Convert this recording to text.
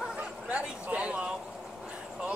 Matty's dead. Solo.